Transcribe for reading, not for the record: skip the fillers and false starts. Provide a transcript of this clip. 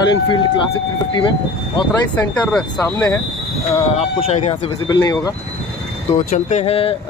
Enfield classic 350 में authorise centre सामने है, आपको शायद यहाँ से विजिबल नहीं होगा। तो चलते हैं।